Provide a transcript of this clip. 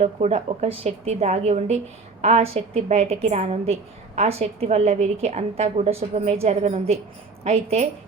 కూడా ఒక శక్తి దాగి ఉండి ఆ శక్తి బయటకి రానుంది. ఆ శక్తి వల్ల వీరికి అంతా కూడా శుభమే జరగనుంది. అయితే.